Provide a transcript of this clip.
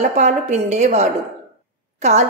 పాలు పిండేవాడు.